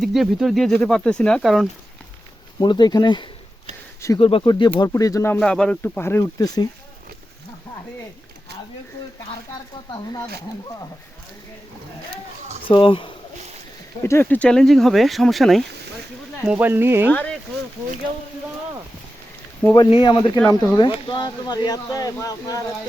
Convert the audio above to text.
দিক দিয়ে ভিতর দিয়ে যেতে পারতেছি না, কারণ মূলত এখানে শিকড় বাকড় দিয়ে ভরপুর, এই জন্য আমরা আবার একটু পাহাড়ে উঠতেছি। সো এটা একটু চ্যালেঞ্জিং হবে, সমস্যা নাই। মোবাইল নিয়ে আমাদেরকে নামতে হবে।